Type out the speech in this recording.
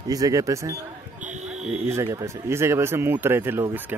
इस जगह पे से, इस जगह पे से, इस जगह पे से मूत रहे थे लोग इसके।